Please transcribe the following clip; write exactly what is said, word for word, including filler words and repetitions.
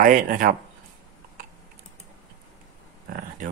นะครับ เดี๋ยว